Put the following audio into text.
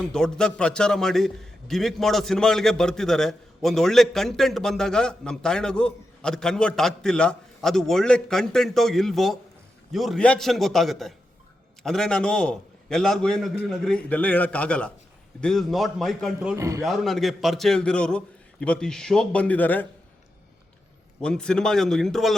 ದೊಡ್ಡದಾಗಿ ಪ್ರಚಾರ ಮಾಡಿ ಗಿಮಿಕ್ ಮಾಡೋ ಸಿನಿಮಾಗಳಿಗೆ ಬರ್ತಿದ್ದಾರೆ. ಒಂದು ಒಳ್ಳೆ ಕಂಟೆಂಟ್ ಬಂದಾಗ ನಮ್ಮ ತಾಯಣಗೂ ಅದು ಕನ್ವರ್ಟ್ ಆಗ್ತಿಲ್ಲ. ಅದು ಒಳ್ಳೆ ಕಂಟೆಂಟೋ ಇಲ್ವೋ ಇವ್ರ ರಿಯಾಕ್ಷನ್ ಗೊತ್ತಾಗುತ್ತೆ. ಅಂದರೆ ನಾನು ಎಲ್ಲರಿಗೂ ಏನು ನಗರಿ ನಗರಿ ಇದೆಲ್ಲ ಹೇಳೋಕ್ಕಾಗಲ್ಲ. This is not my control. ಇವ್ರು ಯಾರು ನನಗೆ ಪರಿಚಯ ಇಲ್ದಿರೋರು ಇವತ್ತು ಈ ಶೋಗೆ ಬಂದಿದ್ದಾರೆ. ಒಂದು ಸಿನಿಮಾಗೆ ಒಂದು ಇಂಟರ್ವಲ್.